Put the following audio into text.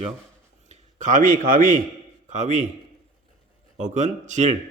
가위, 가위, 가위. 어근, 질.